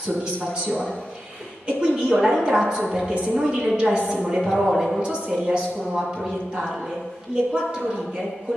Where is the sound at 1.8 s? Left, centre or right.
Centre.